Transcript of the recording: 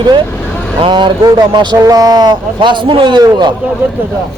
আর গরুটা মাশাল্লাহ 5 মণ হয়ে যাবে।